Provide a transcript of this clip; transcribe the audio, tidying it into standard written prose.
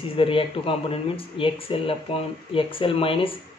This is the reactive component, means XL upon XL minus.